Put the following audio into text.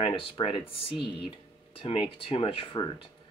Trying to spread its seed to make too much fruit.